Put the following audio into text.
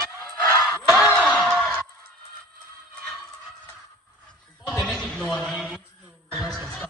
Yeah! Kuv paub tias neb tseem hluas ne, kuv tsis nug personal stuff.